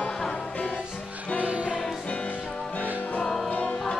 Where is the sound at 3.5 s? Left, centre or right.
Left.